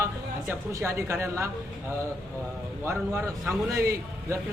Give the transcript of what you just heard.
आणि त्या कृषी अधिकाऱ्यांना वारंवार सांगूनही जर.